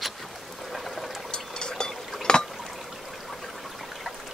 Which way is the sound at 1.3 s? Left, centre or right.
Left.